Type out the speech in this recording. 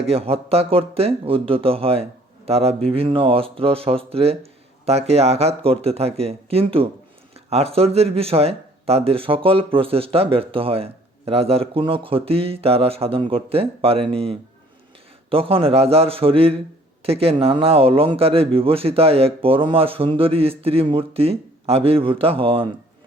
হত্যা করতে উদ্যত হয়। তারা বিভিন্ন অস্ত্র শস্ত্রে তাকে আঘাত করতে থাকে, কিন্তু আশ্চর্যের বিষয়, তাদের সকল প্রচেষ্টা ব্যর্থ হয়। রাজার কোনো ক্ষতিই তারা সাধন করতে পারেনি। তখন রাজার শরীর থেকে নানা অলঙ্কারে বিভূষিতা এক পরমা সুন্দরী স্ত্রী মূর্তি আবির্ভূতা হন।